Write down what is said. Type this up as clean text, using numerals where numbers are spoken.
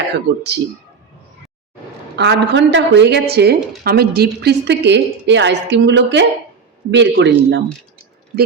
দেখা করছি। 8 ঘন্টা হয়ে গেছে, আমি ডিপ ফ্রিজ থেকে এই আইসক্রিমগুলোকে বের করে নিলাম।